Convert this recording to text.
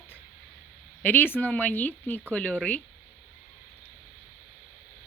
Різноманітні кольори.